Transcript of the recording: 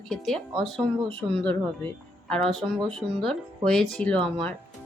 খেতে অসম্ভব সুন্দর হবে, আর অসম্ভব সুন্দর হয়েছিল আমার।